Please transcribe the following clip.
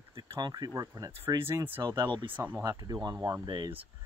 the concrete work when it's freezing, so that'll be something we'll have to do on warm days.